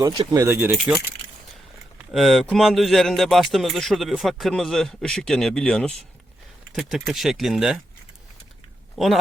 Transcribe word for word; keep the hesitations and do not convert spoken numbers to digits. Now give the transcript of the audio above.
Çıkmaya da gerek yok. Ee, kumanda üzerinde bastığımızda şurada bir ufak kırmızı ışık yanıyor biliyorsunuz. Tık tık tık şeklinde. Onu